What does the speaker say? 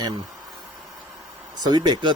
มป์สวิตช์เบรกเกอร์